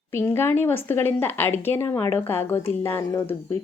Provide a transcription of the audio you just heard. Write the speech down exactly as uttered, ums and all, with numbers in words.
ಪಿಂಗಾಣಿ ವಸ್ತುಗಳಿಂದ ಅಡುಗೆನ ಮಾಡೋಕ್ಕಾಗೋದಿಲ್ಲ ಅನ್ನೋದು ಬಿಟ್ಟು.